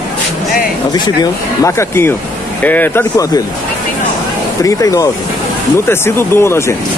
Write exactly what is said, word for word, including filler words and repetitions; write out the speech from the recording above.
É. É um vestidinho, macaquinho. É, tá de quanto ele? trinta e nove. trinta e nove. No tecido Duna, gente.